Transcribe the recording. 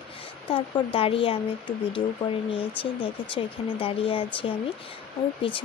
তারপর দাঁড়িয়ে আমি একটু ভিডিও করে নিয়েছি। দেখেছো এখানে দাঁড়িয়ে আছি আমি, ওর পিছনে।